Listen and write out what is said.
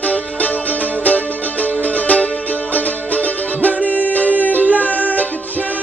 Running like a child.